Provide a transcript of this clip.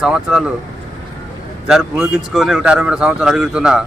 సంవత్సరాలు ముగించుకొని 163 సంవత్సరాలు అడుగుతున్న.